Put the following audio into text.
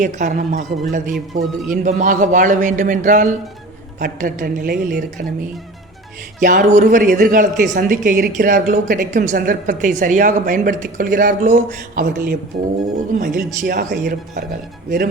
காரணமாக உள்ளது. இப்போது இன்பமாக வாழ வேண்டுமென்றால் பற்றற்ற நிலையில் இருக்கணுமே. யார் ஒருவர் எதிர்காலத்தை சந்திக்க இருக்கிறார்களோ, கிடைக்கும் சந்தர்ப்பத்தை சரியாக பயன்படுத்திக் கொள்கிறார்களோ, அவர்கள் எப்போதும் மகிழ்ச்சியாக இருப்பார்கள். வெறும்.